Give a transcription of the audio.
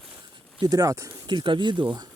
Підряд кілька відео.